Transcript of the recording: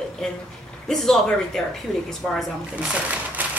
And this is all very therapeutic as far as I'm concerned.